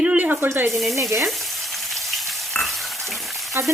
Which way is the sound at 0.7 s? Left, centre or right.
Centre.